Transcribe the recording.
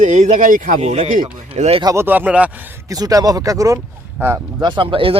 এই জায়গায় খাবো নাকি? এই জায়গায় খাবো। তো আপনারা কিছু টাইম অপেক্ষা করুন। হ্যাঁ, জাস্ট আমরা এই।